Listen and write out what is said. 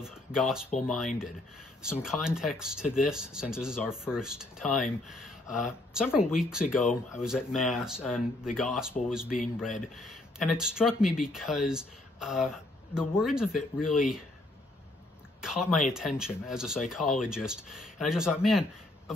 Gospel Minded. Some context to this, since this is our first time. Several weeks ago, I was at Mass and the Gospel was being read, and it struck me because the words of it really caught my attention as a psychologist, and I just thought, man, of